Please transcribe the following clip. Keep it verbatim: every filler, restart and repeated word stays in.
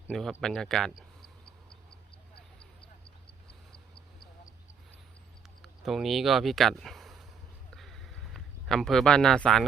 ดูครับบรรยากาศ ตรงนี้ก็พิกัด อำเภอบ้านนาสาร.